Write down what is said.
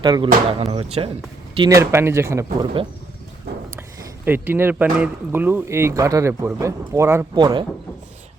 গাটারগুলো লাগানো হচ্ছে, টিনের পানি যেখানে পড়বে, এই টিনের পানিগুলো এই গাটারে পড়বে। পড়ার পরে